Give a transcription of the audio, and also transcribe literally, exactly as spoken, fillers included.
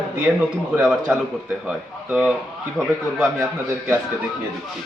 দিয়ে নতুন করে আবার চালু করতে হয়। তো কিভাবে করব আমি আপনাদেরকে আজকে দেখিয়ে দিচ্ছি।